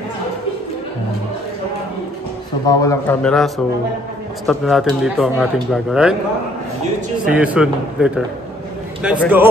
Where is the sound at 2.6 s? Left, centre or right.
Centre.